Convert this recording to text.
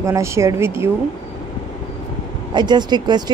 Gonna share with you. I just requested.